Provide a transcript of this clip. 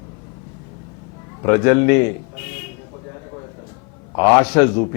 ప్రజల్ని ఆశ చూపి.